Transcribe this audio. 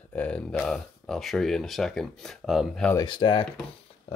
And I'll show you in a second how they stack.